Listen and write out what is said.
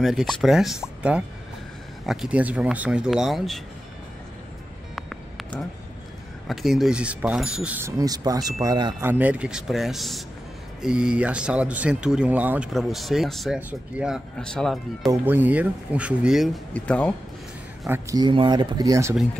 American Express, tá? Aqui tem as informações do lounge, tá? Aqui tem dois espaços, um espaço para American Express e a sala do Centurion Lounge para você. Acesso aqui à sala VIP, o banheiro com chuveiro e tal. Aqui uma área para criança brincar.